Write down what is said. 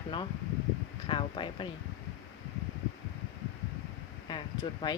เนาะ ขาวไปปะนี่ จดไว้